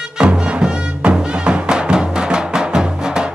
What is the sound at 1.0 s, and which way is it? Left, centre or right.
Music, right.